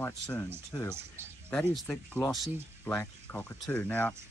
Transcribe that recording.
Quite soon too. That is the glossy black cockatoo. Now,